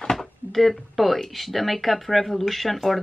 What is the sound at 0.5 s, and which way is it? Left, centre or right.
Speech, centre.